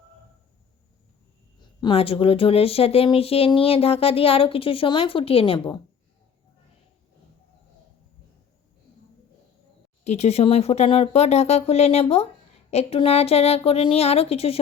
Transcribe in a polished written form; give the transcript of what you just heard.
মাছগুলো ঝোলের সাথে মিশিয়ে নিয়ে ঢাকা দিয়ে আরও কিছু সময় ফুটিয়ে নেব। কিছু সময় ফোটানোর পর ঢাকা খুলে নেব। একটু নাড়াচাড়া করে নিয়ে আরও কিছু।